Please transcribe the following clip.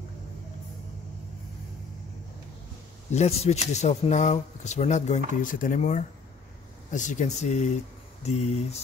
Let's switch this off now because we're not going to use it anymore. As you can see, the